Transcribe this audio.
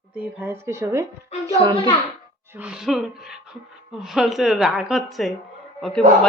তুই ভাইসকে সবে সন্টু বলছে রাগ হচ্ছে ওকে মোবাইল।